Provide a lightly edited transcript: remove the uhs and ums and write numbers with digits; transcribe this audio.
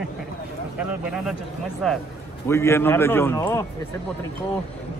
Carlos, buenas noches, ¿cómo estás? Muy bien, hombre, John. Carlos, No, este potrico.